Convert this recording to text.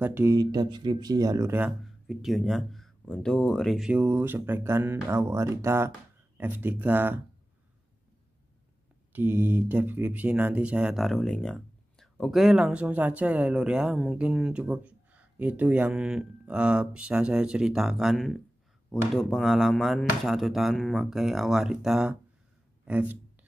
Di deskripsi ya lur ya videonya untuk review spray gun Awarita F3 di deskripsi nanti saya taruh linknya. Oke, langsung saja ya lur ya, mungkin cukup itu yang bisa saya ceritakan untuk pengalaman 1 tahun memakai Awarita.